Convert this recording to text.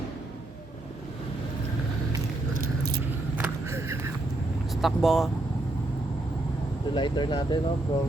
Takbo. The lighter natin, no? From